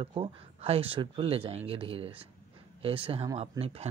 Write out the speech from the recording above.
को high speed पर ले जाएंगे धीरे से। ऐसे हम अपने फैन।